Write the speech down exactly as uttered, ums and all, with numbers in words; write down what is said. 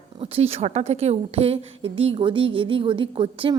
সেই ছটা থেকে উঠে এদিক ওদিক এদিক ওদিক করছে।